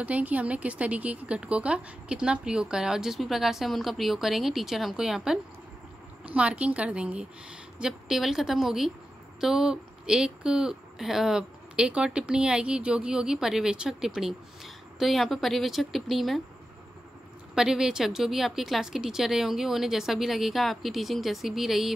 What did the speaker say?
होते हैं कि हमने किस तरीके के घटकों का कितना प्रयोग करा, और जिस भी प्रकार से हम उनका प्रयोग करेंगे टीचर हमको यहाँ पर मार्किंग कर देंगे। जब टेबल ख़त्म होगी तो एक और टिप्पणी आएगी जो कि होगी पर्यवेक्षक टिप्पणी। तो यहाँ पर पर्यवेक्षक टिप्पणी में पर्यवेक्षक जो भी आपके क्लास के टीचर रहे होंगे उन्हें जैसा भी लगेगा, आपकी टीचिंग जैसी भी रही।